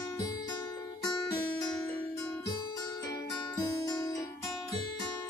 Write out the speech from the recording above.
(no speech)